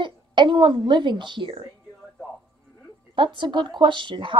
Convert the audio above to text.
anyone living here? That's a good question.